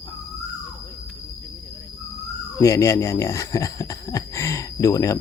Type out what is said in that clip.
เนี่ย ดูนะครับ